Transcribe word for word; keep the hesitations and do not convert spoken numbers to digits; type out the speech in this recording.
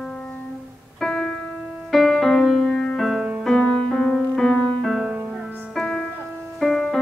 Hey girls, come on up.